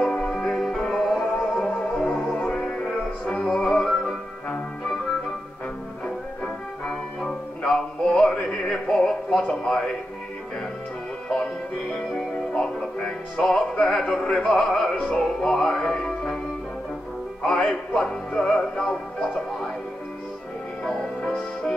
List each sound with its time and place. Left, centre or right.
0.0 s music: centre
1.2 s music: centre
3.4 s music: centre
6.0 s music: centre
9.5 s a man's voice: centre
12.1 s music: centre
15.0 s music: centre
17.4 s music: centre
20.8 s music: centre